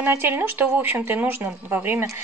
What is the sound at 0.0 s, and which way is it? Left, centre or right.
Speech, right.